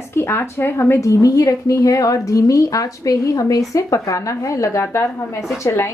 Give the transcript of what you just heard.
की आंच है हमें धीमी ही रखनी है और धीमी आंच पे ही हमें इसे पकाना है। लगातार हम ऐसे चलाएं।